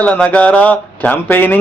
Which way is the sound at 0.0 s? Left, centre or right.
Centre.